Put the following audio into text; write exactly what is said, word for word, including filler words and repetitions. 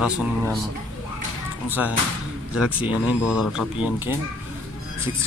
सौ निन्यानवे। कौन सा है? गैलेक्सी ए नाइन दो हज़ार अठारह P N K six.